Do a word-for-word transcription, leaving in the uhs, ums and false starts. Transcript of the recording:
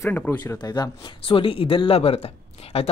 Different approach ಇರುತ್ತೆ, ಆಯಿತಾ? So ಅಲ್ಲಿ ಇದೆಲ್ಲ ಬರುತ್ತೆ, ಆಯಿತಾ?